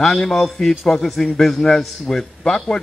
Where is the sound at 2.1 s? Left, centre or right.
Centre.